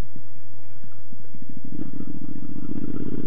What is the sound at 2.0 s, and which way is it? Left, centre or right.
Vehicle, right.